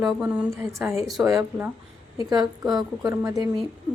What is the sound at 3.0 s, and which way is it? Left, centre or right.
Speech, centre.